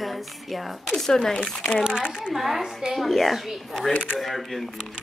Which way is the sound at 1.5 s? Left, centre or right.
Centre.